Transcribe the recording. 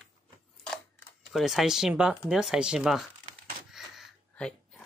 これ最新版だよ、最新版。はい。